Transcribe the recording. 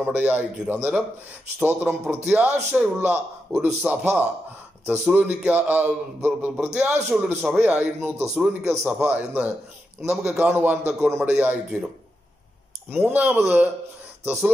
ഇടയായിത്തീരും. അന്നേരം സ്തോത്രം, പ്രത്യാശയുള്ള ഒരു സഭ തെസ്സലോനിക്ക, പ്രത്യാശയുള്ളൊരു സഭയായിരുന്നു തെസ്സലോനിക്ക സഭ എന്ന് നമുക്ക് കാണുവാൻ തക്കവണ്ണം ഇടയായിത്തീരും. മൂന്നാമത്